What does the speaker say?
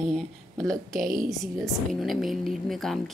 हैं। मतलब कई सीरियल्स में इन्होंने मेन लीड में काम किया।